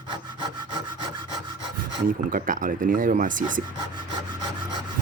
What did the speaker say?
นี่ผมกะกะเอาเลยตัวนี้ได้ประมาณ 40